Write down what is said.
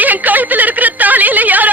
என் கழுத்துல இருக்கிற தாலியில யாராவது.